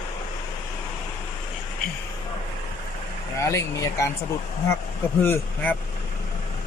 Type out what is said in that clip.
เวลาเร่งมีอาการสะดุดนะครับกระพือนะครับ